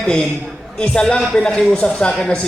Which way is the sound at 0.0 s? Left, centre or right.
Centre.